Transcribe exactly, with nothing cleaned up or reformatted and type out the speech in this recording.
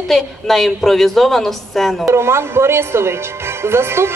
На імпровізовану сцену. Роман Борисович, заступник.